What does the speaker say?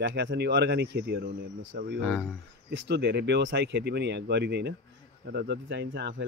राखेका छन्। यो अर्ग्यानिक खेतीहरू हुन् हेर्नुहोस्। अब यो त्यस्तो धेरै व्यावसायिक खेती पनि यहाँ गरिँदैन र जति चाहिन्छ आफैलाई।